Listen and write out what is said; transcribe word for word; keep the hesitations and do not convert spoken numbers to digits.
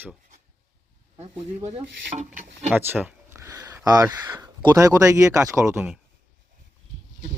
হ্যাঁ, পঁচিশ বছর। আচ্ছা, আর কোথায় কোথায় গিয়ে কাজ করো তুমি?